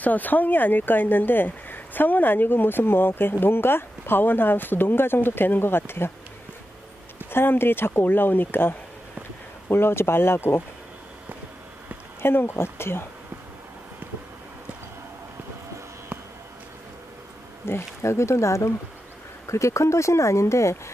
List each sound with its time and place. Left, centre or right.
0.0 s speech: left
7.2 s speech: left
12.2 s speech: left
17.6 s speech: left